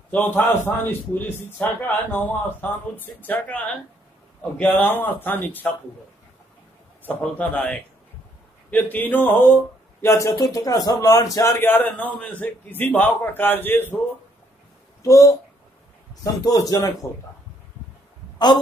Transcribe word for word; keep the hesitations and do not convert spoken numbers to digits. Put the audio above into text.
चौथा स्थान स्कूली शिक्षा का है, नौवां स्थान उच्च शिक्षा का है और ग्यारहवां स्थान इच्छा पूर्वक सफलतादायक है। ये तीनों हो या चतुर्थ का सब लॉर्ड चार ग्यारह नौ में से किसी भाव का कार्येश हो तो संतोषजनक होता है। अब।